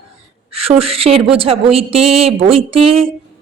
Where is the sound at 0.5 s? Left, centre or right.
Right.